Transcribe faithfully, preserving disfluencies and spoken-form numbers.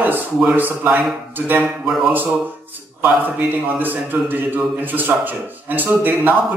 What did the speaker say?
Who were supplying to them were also participating on the central digital infrastructure. And so they now could